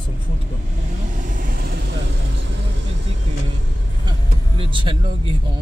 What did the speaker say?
S'en foutent, quoi. Faites attention, j'ai dit que le dialogue est.